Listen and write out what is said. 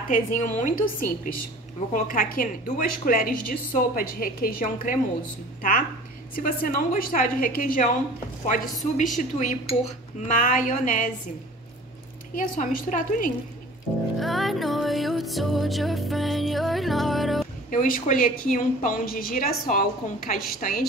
Patezinho muito simples. Vou colocar aqui 2 colheres de sopa de requeijão cremoso, tá? Se você não gostar de requeijão, pode substituir por maionese. E é só misturar tudinho. Eu escolhi aqui um pão de girassol com castanha.